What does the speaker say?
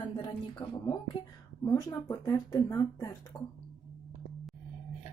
Блендера, ні кавомолки, можна потерти на тертку.